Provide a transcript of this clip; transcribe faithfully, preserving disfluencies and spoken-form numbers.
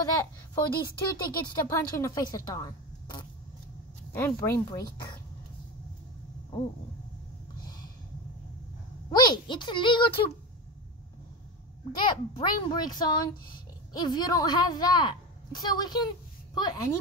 That for these two tickets to Punch in the Face-a-thon. And Brain Break. Ooh. Wait, it's illegal to get brain breaks on if you don't have that. So we can put any.